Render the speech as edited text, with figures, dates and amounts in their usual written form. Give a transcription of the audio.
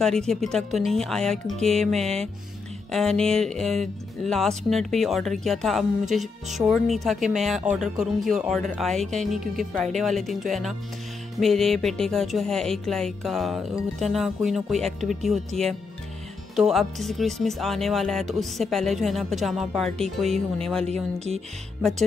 कर रही थी, अभी तक तो नहीं आया क्योंकि मैंने लास्ट मिनट पे ही ऑर्डर किया था। अब मुझे श्योर नहीं था कि मैं ऑर्डर करूँगी और ऑर्डर आएगा ही नहीं, क्योंकि फ्राइडे वाले दिन जो है ना मेरे बेटे का जो है एक लाइक होता है ना कोई ना कोई एक्टिविटी होती है। तो अब जैसे क्रिसमस आने वाला है तो उससे पहले जो है ना पजामा पार्टी कोई होने वाली है उनकी, बच्चे।